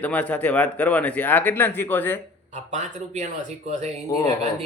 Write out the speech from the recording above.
તમારી સાથે વાત કરવાની છે. આ કેટલાનો સિક્કો છે? આ 5 રૂપિયાનો સિક્કો છે, ઇન્દિરા ગાંધી.